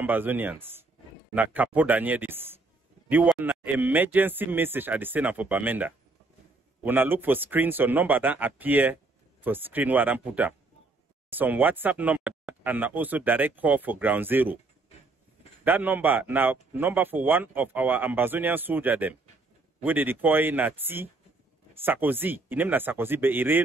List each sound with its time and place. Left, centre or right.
0.0 s speech: centre
15.6 s speech: centre